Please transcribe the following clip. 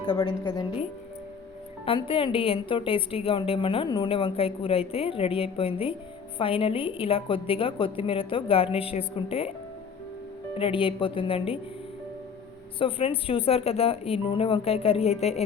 చిక్కబడింది కదండి. అంతే అండి, ఎంతో టేస్టీగా ఉండే మన నూనె వంకాయ కూర అయితే రెడీ అయిపోయింది. ఫైనలీ ఇలా కొద్దిగా కొత్తిమీరతో గార్నిష్ చేసుకుంటే రెడీ అయిపోతుందండి. సో ఫ్రెండ్స్, చూసారు కదా ఈ నూనె వంకాయ కర్రీ అయితే.